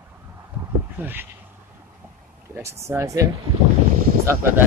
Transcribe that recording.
Good exercise here. Let's talk about that.